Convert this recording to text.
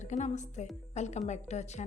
నమస్తే, welcome back to our channel.